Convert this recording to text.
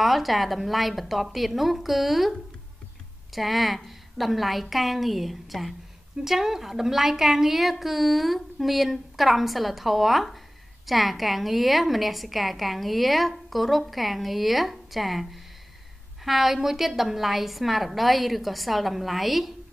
ចាតម្លៃបន្ទាប់ទៀតនោះគឺចាតម្លៃការងារចាអញ្ចឹងតម្លៃការងារគឺមានក្រមសីលធម៌ចាការងារមនសិការការងារគោរពការងារចាហើយមួយទៀតតម្លៃស្មារតីឬក៏សិលតម្លៃ។